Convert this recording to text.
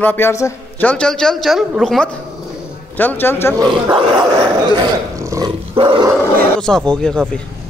प्यार से चल चल चल चल, रुक मत, चल चल चल। ये तो साफ हो गया काफ़ी।